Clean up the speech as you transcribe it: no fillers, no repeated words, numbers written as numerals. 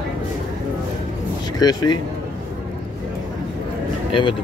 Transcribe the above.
It's crispy. And with the